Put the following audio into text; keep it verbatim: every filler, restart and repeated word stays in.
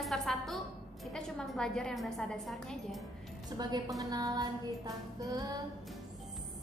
Semester satu kita cuma belajar yang dasar-dasarnya aja. Sebagai pengenalan kita ke.